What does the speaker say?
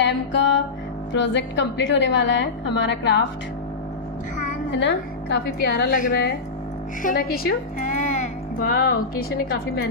Lamp का project complete होने वाला है हमारा क्राफ्ट, है ना? काफी प्यारा लग रहा है ना किशु? वाह, किशु ने काफी मेहनत।